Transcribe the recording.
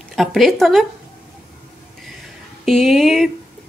A preta, né? E